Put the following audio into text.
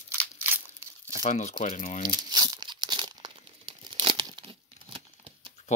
I find those quite annoying.